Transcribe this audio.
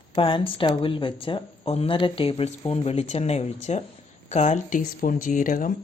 pan സ്റ്റൗവിൽ വെച്ച് 1.5 table spoon വെളിച്ചെണ്ണ ഒഴിച്ച് 1/4 ടീസ്പൂൺ ജീരകം,